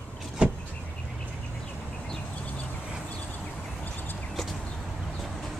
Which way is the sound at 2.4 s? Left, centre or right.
Left.